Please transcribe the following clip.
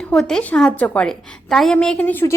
হতে সাহায্য করে। তাই আমি এখানে সুজি।